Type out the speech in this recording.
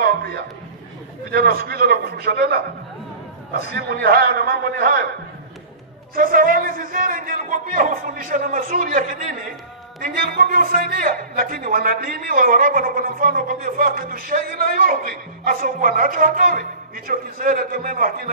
Pia vijana siku hizo wanakufundisha tena, na simu ni hayo na mambo ni hayo. Sasa wale zizere ingelikuwa pia hufundisha na mazuri ya kidini, ingelikuwa pia husaidia, lakini wanadini wa Waarabu wanakuwa na mfano kwambia faqidu shay'i la yu'ti, asiokuwa nacho hatoi. Hicho kizere temeno hakina.